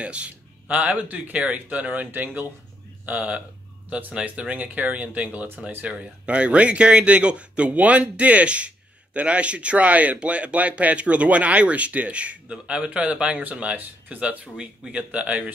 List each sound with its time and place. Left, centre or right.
0.0 s speech: right
4.1 s speech: right
4.5 s speech: right